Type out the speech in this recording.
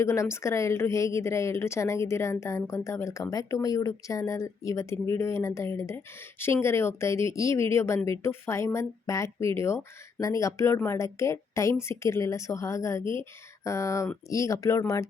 ಎಲ್ರಿಗೂ ನಮಸ್ಕಾರ. ಎಲ್ಲರೂ ಹೇಗಿದ್ದೀರಾ? ಎಲ್ಲರೂ ಚೆನ್ನಾಗಿದ್ದೀರಾ ಅಂತ ಅನ್ಕೊತ welcome back to my YouTube channel. ಇವತ್ತಿನ ವೀಡಿಯೋ ಏನಂತ ಹೇಳಿದರೆ, ಶೃಂಗೇರಿ ಹೋಗ್ತಾ ಇದ್ದೀವಿ. ಈ ವಿಡಿಯೋ ಬಂದುಬಿಟ್ಟು 5 month back video. ನನಗೆ ಅಪ್ಲೋಡ್ ಮಾಡೋಕ್ಕೆ ಟೈಮ್ ಸಿಕ್ಕಿರಲಿಲ್ಲ. ಸೊ ಹಾಗಾಗಿ ಈಗ ಅಪ್ಲೋಡ್ ಮಾಡ್ತಾ.